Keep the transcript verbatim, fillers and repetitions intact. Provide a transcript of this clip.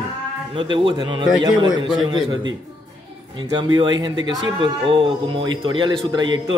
No te gusta, no, no te llama la ¿Para qué voy? ¿Para qué, atención eso a ti. En cambio hay gente que sí, pues, o como historial de su trayectoria.